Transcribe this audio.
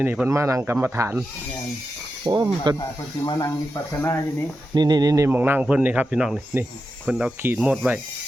นี่เพิ่นมานั่งกรรมฐาน แม่น โอ้มันก็ เพิ่นสิมานั่งวิปัสสนาอยู่นี่ นี่นี่นี่นี่หมองนั่งเพิ่นนี่ครับพี่น้องนี่นี่เพิ่นเอาขีดหมดไว้